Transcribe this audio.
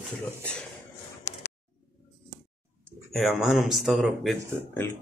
دلوقتي. يا جماعة أنا مستغرب جدا.